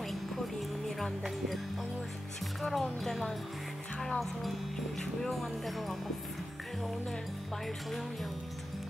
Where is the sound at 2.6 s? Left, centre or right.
Centre.